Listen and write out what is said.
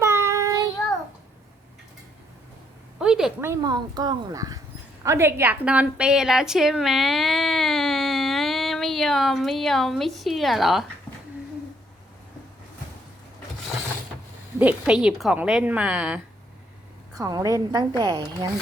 บาย อุ้ยเด็กไม่มองกล้องล่ะ เอาเด็กอยากนอนเปรแล้วใช่ไหมไม่ยอมไม่ยอมไม่เชื่อเหรอ เด็กไปหยิบของเล่นมา ของเล่นตั้งแต่ยัง